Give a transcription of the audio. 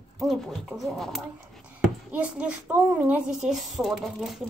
Не будет уже нормально. Если что, у меня здесь есть сода. Если